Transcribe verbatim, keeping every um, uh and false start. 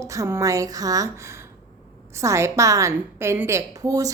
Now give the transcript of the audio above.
ทำไมคะ สายป่านเป็นเด็กผู้